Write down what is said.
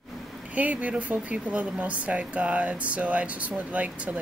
Hey, beautiful people of the Most High God. So I just would like to let